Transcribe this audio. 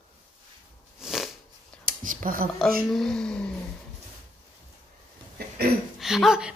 C'est pas grave. Oh non. Ah.